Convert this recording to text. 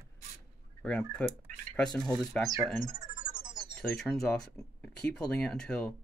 We're going to press and hold this back button until he turns off. Keep holding it until